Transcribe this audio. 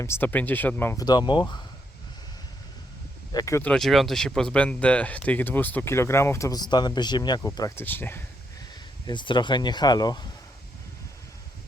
150 mam w domu. Jak jutro 9 się pozbędę tych 200 kg, to zostanę bez ziemniaków praktycznie. Więc trochę nie halo.